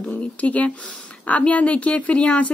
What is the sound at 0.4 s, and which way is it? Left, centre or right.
Speech, left.